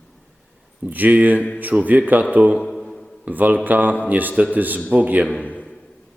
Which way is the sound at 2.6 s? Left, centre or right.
Centre.